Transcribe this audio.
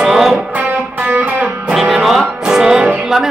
Sol, Mi menor, Sol, Lá menor.